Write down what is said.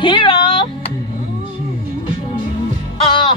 Hero.